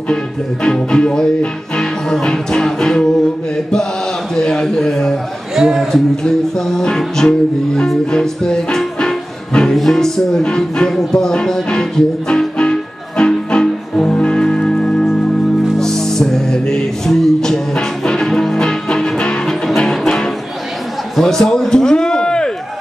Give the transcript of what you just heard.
Complètement bourré, un travelot, mais par derrière. Moi, toutes les femmes, je les respecte, mais les seules qui ne verront pas ma claquette, c'est les fliquettes. Oh, ça roule toujours.